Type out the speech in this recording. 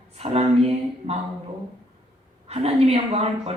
사랑의 마음으로 하나님의 영광을 구할.